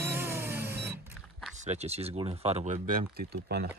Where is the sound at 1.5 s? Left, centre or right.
Centre.